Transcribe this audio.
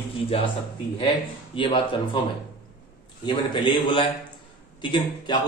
की जा सकती है, ये बात कंफर्म है, ये मैंने पहले ही बोला है, ठीक है। क्या?